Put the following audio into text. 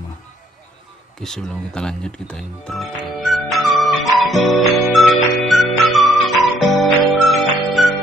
Oke, sebelum kita lanjut, kita intro terlebih dahulu.